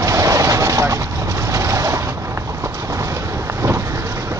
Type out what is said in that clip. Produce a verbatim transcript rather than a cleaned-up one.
गाडी.